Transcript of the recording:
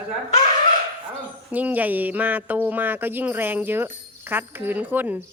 ยิ่งใหญ่มาโตมาก็ยิ่งแรงเยอะ ขัดขืนคน